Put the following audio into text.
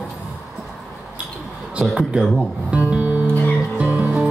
So it could go wrong.